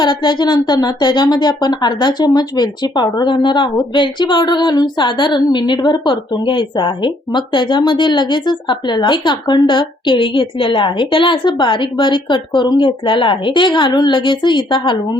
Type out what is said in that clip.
परतल्याच्या नंतर ना त्याच्यामध्ये आपण अर्धा चमच वेलची पावडर घालणार आहोत. वेलची पावडर घालून साधारण मिनिटभर परतून घ्यायचं आहे. मग त्याच्यामध्ये लगेचच आपल्याला एक अखंड केळी घेतलेला आहे, त्याला असं बारीक बारीक कट करून घेतलेला आहे, ते घालून लगेच इथं हलवून.